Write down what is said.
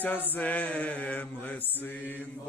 Земле, син.